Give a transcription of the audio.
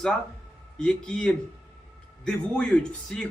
Які дивують всіх.